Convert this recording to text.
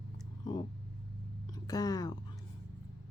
6 9